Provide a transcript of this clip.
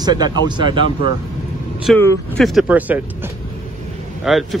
Set that outside damper to 50%. All right,